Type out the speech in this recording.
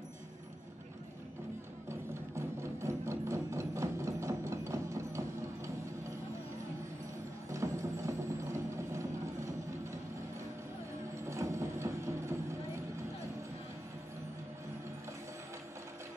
(no speech)